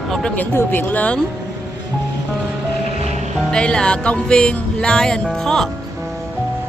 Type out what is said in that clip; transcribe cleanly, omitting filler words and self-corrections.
Một trong những thư viện lớn. Đây là công viên Lion Park.